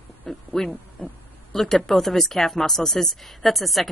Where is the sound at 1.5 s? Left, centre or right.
Centre.